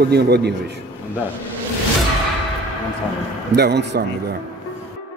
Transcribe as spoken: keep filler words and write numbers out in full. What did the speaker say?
Владимир Владимирович. Да. Он самый. Да, он самый, да.